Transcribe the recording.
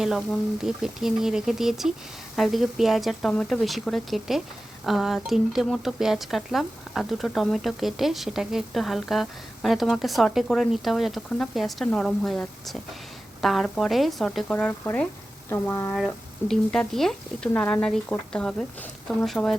লবণ দিয়ে ফেটিয়ে নিয়ে রেখে দিয়েছি। আর এদিকে পেঁয়াজ আর টমেটো বেশি করে কেটে, তিনটে মতো পেঁয়াজ কাটলাম আর দুটো টমেটো কেটে সেটাকে একটু হালকা মানে তোমাকে সটে করে নিতে হবে যতক্ষণ না পেঁয়াজটা নরম হয়ে যাচ্ছে। তারপরে সটে করার পরে তোমার ডিমটা দিয়ে একটু নাড়ানাড়ি করতে হবে। তোমরা সবাই।